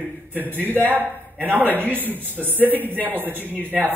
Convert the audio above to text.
to do that. And I'm going to use some specific examples that you can use now.